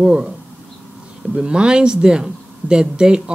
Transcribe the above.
World. It reminds them that they